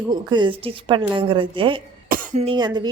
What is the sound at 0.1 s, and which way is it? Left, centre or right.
A woman's voice, centre.